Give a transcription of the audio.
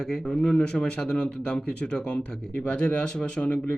থাকে। অন্য অন্য সময় সাধারণত দাম কিছুটা কম থাকে। এই বাজারের আশেপাশে অনেকগুলি।